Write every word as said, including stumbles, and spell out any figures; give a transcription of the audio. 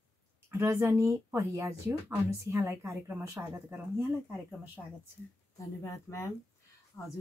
रजनी परियारज्यू। आउनुहोस्, यहाँलाई कार्यक्रममा स्वागत गरौँ। यहाँलाई कार्यक्रममा स्वागत छ। धन्यवाद म्याम। हजुर।